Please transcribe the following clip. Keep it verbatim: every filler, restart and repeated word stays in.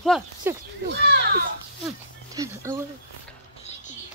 Five, six, seven, eight, nine, ten, eleven.